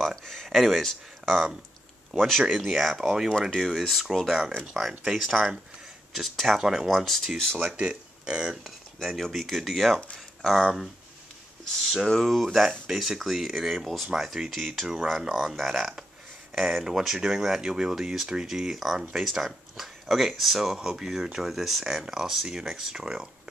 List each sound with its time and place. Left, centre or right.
0.0 s speech: centre
6.5 s speech: centre
6.9 s speech: centre
7.7 s speech: centre
8.6 s speech: centre
9.9 s speech: centre
10.5 s speech: centre